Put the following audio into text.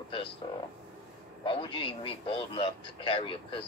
A pistol. Why would you even be bold enough to carry a pistol?